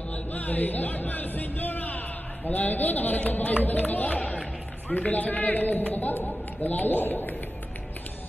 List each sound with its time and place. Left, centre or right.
0.3 s a man's voice: left